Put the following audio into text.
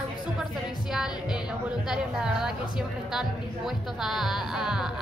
Súper servicial, los voluntarios la verdad que siempre están dispuestos a